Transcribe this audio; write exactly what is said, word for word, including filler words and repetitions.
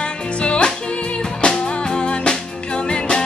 So I keep on coming back.